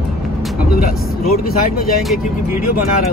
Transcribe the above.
हम लोग रोड की साइड में जाएंगे क्योंकि वीडियो बना रहा है।